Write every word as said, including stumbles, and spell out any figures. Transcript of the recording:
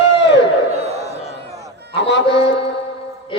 আমাদের।